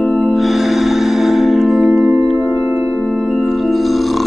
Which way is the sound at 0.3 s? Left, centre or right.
Centre.